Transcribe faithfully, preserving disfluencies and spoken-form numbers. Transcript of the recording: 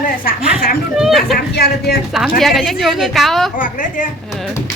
สามมาสามรุ่นมาสามเทียเลยเตีย สามเทียกันยังอยู่คือเก่า ออกเลยเตีย เออ